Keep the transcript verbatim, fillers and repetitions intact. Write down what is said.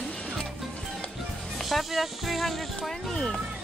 Papi, that's three hundred twenty.